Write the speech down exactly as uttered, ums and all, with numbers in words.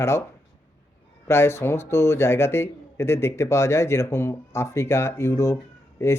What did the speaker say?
ছাড়াও প্রায় সমস্ত জায়গাতেই এদের দেখতে পাওয়া যায়, যেরকম আফ্রিকা, ইউরোপ।